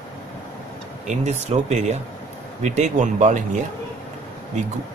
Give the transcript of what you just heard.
In this slope area, we take one ball in here. We